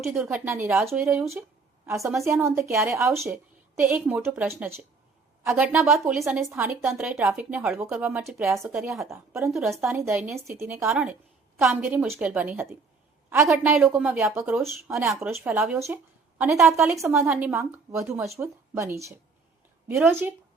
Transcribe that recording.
દુર્ઘટનાની રાહ જોઈ રહ્યું છે. આ સમસ્યાનો અંત ક્યારે આવશે તે એક મોટો પ્રશ્ન છે. આ ઘટના બાદ પોલીસ અને સ્થાનિક તંત્રએ ટ્રાફિકને હળવો કરવા માટે પ્રયાસો કર્યા હતા, પરંતુ રસ્તાની દયનીય સ્થિતિને કારણે કામગીરી મુશ્કેલ બની હતી. આ ઘટનાએ લોકોમાં વ્યાપક રોષ અને આક્રોશ ફેલાવ્યો છે અને તાત્કાલિક સમાધાનની માંગ વધુ મજબૂત બની છે. Bureau chief.